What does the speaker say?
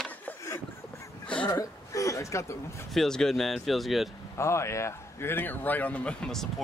All right. It's got the oomph. Feels good, man. Feels good. Oh, yeah. You're hitting it right on the support.